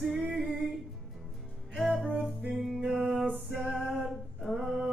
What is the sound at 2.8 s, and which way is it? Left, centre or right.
Music, centre.